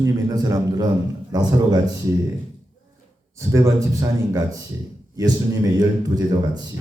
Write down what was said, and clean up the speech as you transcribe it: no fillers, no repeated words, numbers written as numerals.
믿는 사람들은 나사로 같이, 스데반 집사님 같이, 예수님의 12제자 같이.